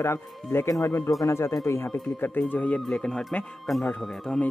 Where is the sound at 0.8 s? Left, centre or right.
Left.